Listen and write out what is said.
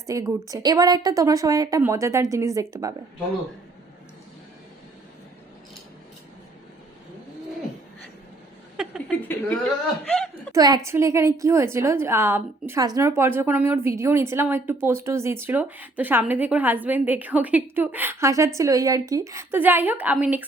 থেকে ঘুরছে। এবার একটা তোমরা সবাই একটা মজাদার জিনিস দেখতে পাবে। চলো। তো অ্যাকচুয়ালি এখানে কি হয়েছিল, সাজানোর পর যখন আমি ওর ভিডিও নিচ্ছিলাম, ও একটু পোস্ট টোস্ট দিচ্ছিলো, তো সামনে থেকে ওর হাজব্যান্ড দেখে ওকে একটু হাসাচ্ছিলো এই আর কি। তো যাই হোক, আমি নেক্সট।